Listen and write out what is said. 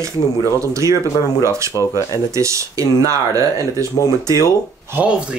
Richting mijn moeder, want om 3 uur heb ik met mijn moeder afgesproken. En het is in Naarden en het is momenteel 2:30.